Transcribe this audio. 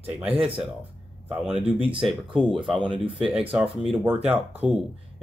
Take my headset off. If I want to do Beat Saber, cool. If I want to do FitXR for me to work out, cool.